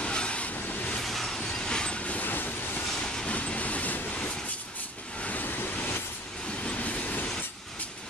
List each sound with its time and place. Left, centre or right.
0.0 s vehicle: left
1.0 s vehicle: centre
1.5 s train: centre
2.2 s vehicle: left
2.9 s train: centre
3.3 s vehicle: left
5.2 s waves: left
5.8 s vehicle: left
6.5 s train: left